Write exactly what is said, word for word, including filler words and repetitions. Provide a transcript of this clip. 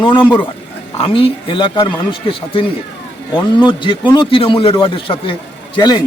পনেরো নম্বর ওয়ার্ড, আমি এলাকার মানুষকে সাথে নিয়ে অন্য যে কোনো তৃণমূলের ওয়ার্ডের সাথে চ্যালেঞ্জ।